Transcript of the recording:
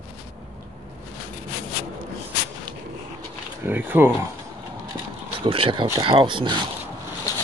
Very cool. Let's go check out the house now.